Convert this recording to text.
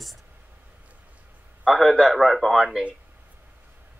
I heard that right behind me.